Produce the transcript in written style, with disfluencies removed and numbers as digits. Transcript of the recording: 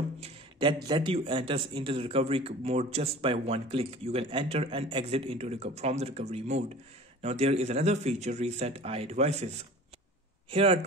that let you enter into the recovery mode just by one click. You can enter and exit into from the recovery mode. Now there is another feature, reset iDevices. Here are